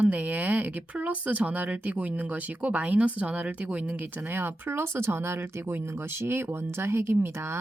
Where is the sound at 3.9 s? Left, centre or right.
Right.